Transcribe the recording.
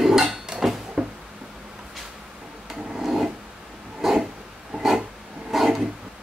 (no speech)